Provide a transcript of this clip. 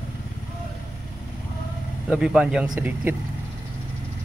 Lebih panjang sedikit.